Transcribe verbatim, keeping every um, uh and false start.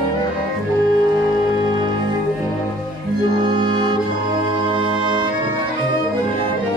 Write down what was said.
(no speech)